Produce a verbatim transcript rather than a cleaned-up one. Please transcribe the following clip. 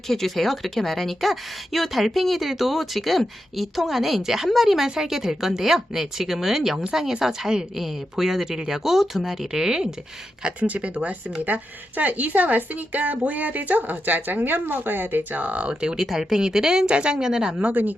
해주세요. 그렇게 말하니까 이 달팽이들도 지금 이 통 안에 이제 한 마리만 살게 될 건데요. 네, 지금은 영상에서 잘 예, 보여드리려고 두 마리를 이제 같은 집에 놓았습니다. 자, 이사 왔으니까 뭐 해야 되죠? 어, 짜장면 먹어야 되죠. 근데 우리 달팽이들은 짜장면을 안 먹으니까.